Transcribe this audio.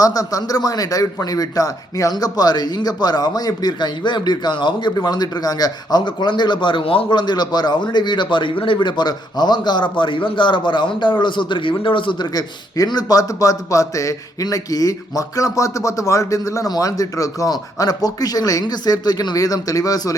சாத்தான் தந்திரமா என்னை டைவர்ட் பண்ணி விட்டான். நீ அங்கே பாரு, இங்கே பாரு, அவன் எப்படி இருக்கான், இவன் எப்படி இருக்காங்க, அவங்க எப்படி வளர்ந்துட்டு இருக்காங்க, அவங்க குழந்தைகளை பாரு, உன் குழந்தைகளை பாரு, அவனுடைய வீடை பாரு, இவனுடைய வீடை பாரு, அவன் காரை பாரு, இவன் காரை பாரு, அவன்கிட்ட எவ்வளோ சொத்து இருக்கு, இவன்ட எவ்வளோ சொத்து இருக்கு என்ன பார்த்து பார்த்து பார்த்து இன்னைக்கு மக்களை பார்த்து பார்த்து வாழ்ந்துலாம் நம்ம வாழ்ந்துட்டு இருக்கோம். ஆனால் பொக்கிஷங்களை எங்கே சேர்த்து வைக்கணும் வேதம் தெளிவாக சொல்லி.